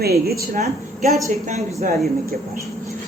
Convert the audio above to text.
Geçiren gerçekten güzel yemek yapar.